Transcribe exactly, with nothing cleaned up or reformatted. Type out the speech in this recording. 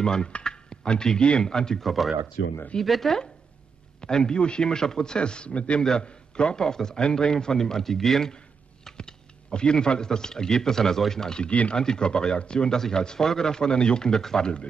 Man Antigen-Antikörperreaktion nennt. Wie bitte? Ein biochemischer Prozess, mit dem der Körper auf das Eindringen von dem Antigen. Auf jeden Fall ist das Ergebnis einer solchen Antigen-Antikörperreaktion, dass sich als Folge davon eine juckende Quaddel bildet.